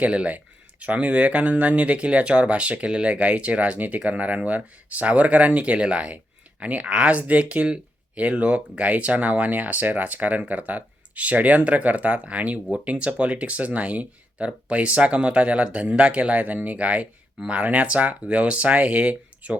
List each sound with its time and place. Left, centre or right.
0.0 s speech: right